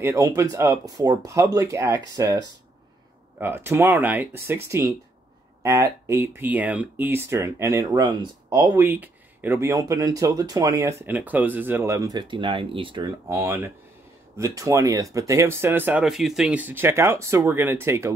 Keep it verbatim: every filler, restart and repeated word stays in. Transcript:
It opens up for public access uh, tomorrow night, the sixteenth, at eight P M Eastern, and it runs all week. It'll be open until the twentieth, and it closes at eleven fifty-nine Eastern on the twentieth. But they have sent us out a few things to check out, so we're gonna take a